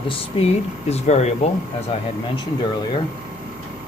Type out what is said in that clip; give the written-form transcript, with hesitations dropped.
The speed is variable, as I had mentioned earlier.